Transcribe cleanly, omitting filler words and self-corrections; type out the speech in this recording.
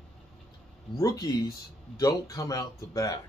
Rookies don't come out the back.